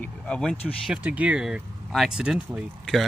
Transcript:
I went to shift a gear accidentally.